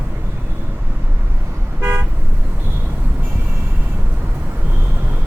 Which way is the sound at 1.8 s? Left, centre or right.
Right.